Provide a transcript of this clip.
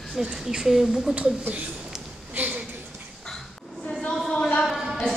Il fait beaucoup trop de bruit. Ces enfants-là, est-ce